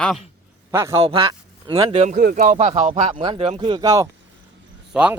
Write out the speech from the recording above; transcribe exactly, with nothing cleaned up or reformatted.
เอา พระเขาพระเหมือนเดิมคือเก่าพระเขาพระเหมือนเดิมคือเก่า สอง